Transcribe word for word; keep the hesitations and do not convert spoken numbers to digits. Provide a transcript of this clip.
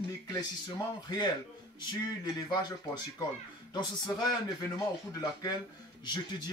Éclaircissement réel sur l'élevage porcicole. Donc ce serait un événement au cours de laquelle je te dirai.